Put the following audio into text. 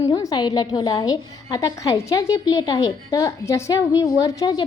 घेऊन साईडला ठेवलं आहे. आता खालच्या जे प्लेट आहेत, तर जशा मी वरच्या जे